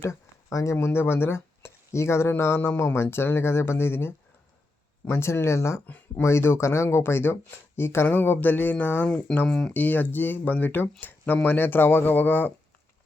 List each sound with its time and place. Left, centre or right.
0.0 s a sound: left
0.8 s speech: left
5.8 s speech: left
6.2 s speech: left
9.0 s speech: centre
9.7 s speech: left